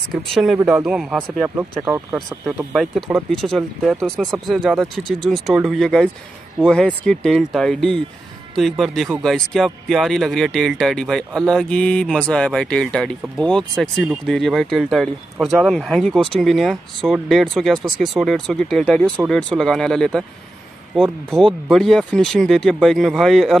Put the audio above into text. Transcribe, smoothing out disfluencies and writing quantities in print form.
Description में भी डाल दूंगा, वहाँ से भी आप लोग चेकआउट कर सकते हो। तो बाइक के थोड़ा पीछे चलते हैं, तो इसमें सबसे ज़्यादा अच्छी चीज़ जो इंस्टॉल्ड हुई है गाइज वो है इसकी टेल टाइडी। तो एक बार देखो गाइस क्या प्यारी लग रही है टेल टाइडी भाई, अलग ही मज़ा है भाई टेल टाइडी का, बहुत सेक्सी लुक दे रही है भाई टेल टाइडी। और ज़्यादा महंगी कॉस्टिंग भी नहीं है, 100-150 के आसपास की, 100-150 की टेल टाइडी है, 100-150 लगाने वाला लेता है और बहुत बढ़िया फिनिशिंग देती है बाइक में भाई।